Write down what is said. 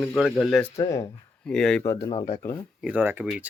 దీనికి కూడా గల్లేస్తే ఇది అయిపోద్ది 4 రెక్కలు. ఇదో రెక్క బీచ్.